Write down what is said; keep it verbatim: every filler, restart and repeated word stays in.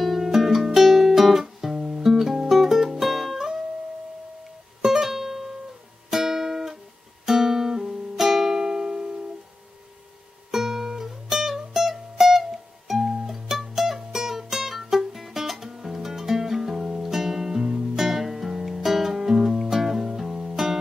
(no speech)